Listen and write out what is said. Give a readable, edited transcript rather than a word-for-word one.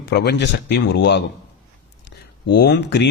பிரபஞ்ச சக்தியும் உருவாகும். ஓம் கிரீம்.